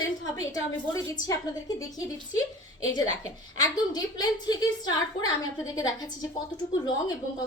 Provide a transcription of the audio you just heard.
Length হবে এটা আমি বলে দিচ্ছি আপনাদেরকে, দেখিয়ে দিচ্ছি। এই যে দেখেন, একদম ডিপ লেন্থ থেকে স্টার্ট করে আমি আপনাদেরকে দেখাচ্ছি যে কতটুকু লং এবং।